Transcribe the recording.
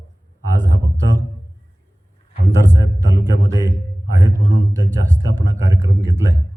आज हा फक्त आमदार साहेब तालुक्यामध्ये आहेत म्हणून त्यांच्या हस्ते आपण हा कार्यक्रम घेतला आहे.